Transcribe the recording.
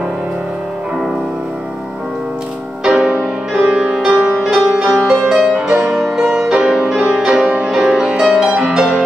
(no speech)